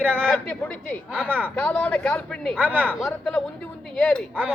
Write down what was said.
கட்டி புடிச்சு காலோட கால் பின்னி மரத்துல உந்தி உந்தி ஏறி.